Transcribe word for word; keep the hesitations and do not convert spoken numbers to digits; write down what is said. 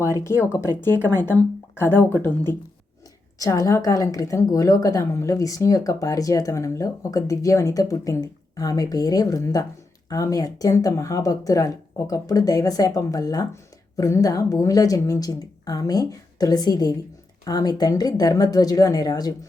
వారికి ఒక ప్రత్యేకమైన కథ ఒకటి ఉంది. చాలా కాలం క్రితం గోలోకధామంలో విష్ణు యొక్క పారిజాతవనంలో ఒక దివ్య వనిత పుట్టింది. ఆమె పేరే వృంద. ఆమె అత్యంత మహాభక్తురాలు. ఒకప్పుడు దైవశాపం వల్ల వృంద భూమిలో జన్మించింది. ఆమె తులసీదేవి. ఆమె తండ్రి ధర్మధ్వజుడు అనే రాజు.